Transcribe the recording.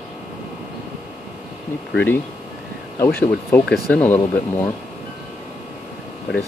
Isn't he pretty? I wish it would focus in a little bit more, but it's